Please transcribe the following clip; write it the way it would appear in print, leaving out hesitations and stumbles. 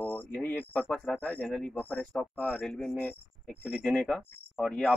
तो यही एक पर्पस रहता है generally buffer stop का रेलवे में एक्चुअली देने का। और ये आप।